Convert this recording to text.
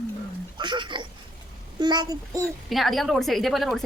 പിന്നെ അധികം road side, ഇതേപോലെ റോഡ്.